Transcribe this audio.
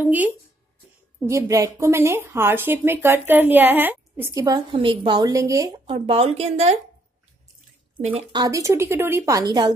ये ब्रेड को मैंने हार्ट शेप में कट कर लिया है। इसके बाद हम एक बाउल लेंगे और बाउल के अंदर मैंने आधी छोटी कटोरी पानी डाल।